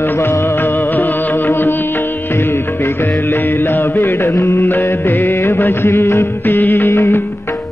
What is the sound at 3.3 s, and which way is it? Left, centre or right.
Music, left.